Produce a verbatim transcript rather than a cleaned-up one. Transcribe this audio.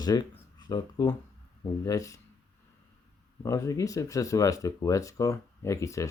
Nożyk w środku, widać nożyk i sobie przesuwasz to kółeczko, jaki chcesz.